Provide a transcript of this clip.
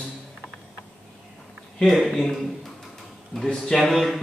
Here in this channel